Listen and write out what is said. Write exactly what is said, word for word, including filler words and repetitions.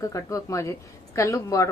Cut work மாதிரி skull border.